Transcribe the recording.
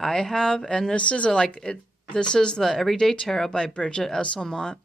I have, and this is this is the Everyday Tarot by Bridget Esslemont.